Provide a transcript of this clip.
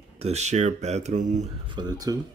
The shared bathroom for the two.